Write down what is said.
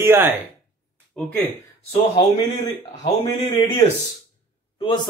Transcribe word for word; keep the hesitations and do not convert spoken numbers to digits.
Okay, so how many how many radius to a?